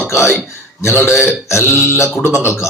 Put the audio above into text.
ഞങ്ങളുടെ എല്ലാ കുടുംബങ്ങൾക്കായി.